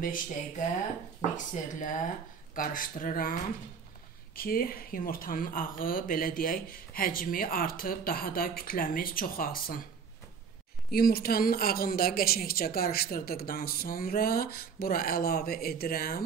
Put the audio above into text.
5 dəqiqə mikserlə qarışdırıram ki, yumurtanın ağı, belə deyək, həcmi artıb daha da kütləmiz çoxalsın. Yumurtanın ağını da qəşəngcə qarışdırdıqdan sonra bura əlavə edirəm.